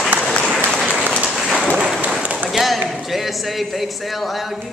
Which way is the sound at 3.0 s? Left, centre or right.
Centre.